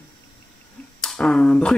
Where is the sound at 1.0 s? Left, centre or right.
Centre.